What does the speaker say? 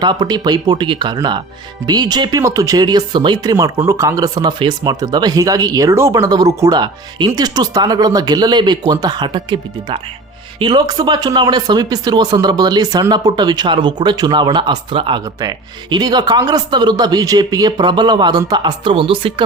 ಜಟಾಪಟಿ ಪೈಪೋಟಿಗೆ ಕಾರಣ ಬಿಜೆಪಿ ಮತ್ತು ಜೆಡಿಎಸ್ ಮೈತ್ರಿ ಮಾಡಿಕೊಂಡು ಕಾಂಗ್ರೆಸ್ ಅನ್ನ ಫೇಸ್ ಮಾಡ್ತಿದ್ದಾವೆ. ಹೀಗಾಗಿ ಎರಡೂ ಬಣದವರು ಕೂಡ ಇಂತಿಷ್ಟು ಸ್ಥಾನಗಳನ್ನು ಗೆಲ್ಲಲೇಬೇಕು ಅಂತ ಹಠಕ್ಕೆ ಬಿದ್ದಿದ್ದಾರೆ. ಈ ಲೋಕಸಭಾ ಚುನಾವಣೆ ಸಮೀಪಿಸುತ್ತಿರುವ ಸಂದರ್ಭದಲ್ಲಿ ಸಣ್ಣ ಪುಟ್ಟ ವಿಚಾರವೂ ಕೂಡ ಚುನಾವಣಾ ಅಸ್ತ್ರ ಆಗುತ್ತೆ. ಇದೀಗ ಕಾಂಗ್ರೆಸ್ನ ವಿರುದ್ಧ ಬಿಜೆಪಿಗೆ ಪ್ರಬಲವಾದಂಥ ಅಸ್ತ್ರವೊಂದು ಸಿಕ್ಕ.